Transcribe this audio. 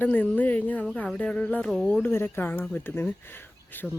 നിന്ന് കഴിഞ്ഞാൽ നമുക്ക് അവിടെയുള്ള റോഡ് വരെ കാണാൻ പറ്റുന്നതിന്. പക്ഷെ.